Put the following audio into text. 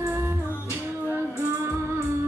You are gone.